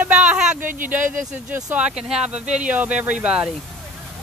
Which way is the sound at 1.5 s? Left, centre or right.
Centre.